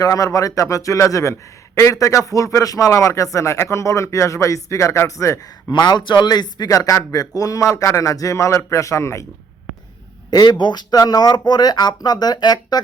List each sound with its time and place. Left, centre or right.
0.0 s speech: left
10.3 s speech: left